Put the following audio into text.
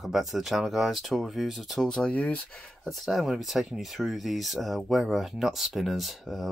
Welcome back to the channel, guys. Tool reviews of tools I use. And today I'm going to be taking you through these Wera nut spinners.